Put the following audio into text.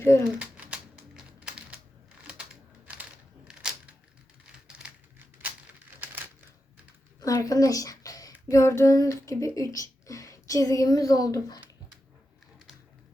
Yapıyorum. Arkadaşlar, gördüğünüz gibi 3 çizgimiz oldu.